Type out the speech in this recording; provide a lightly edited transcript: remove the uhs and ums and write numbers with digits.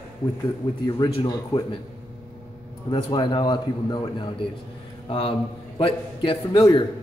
with the original equipment. And that's why not a lot of people know it nowadays. But get familiar.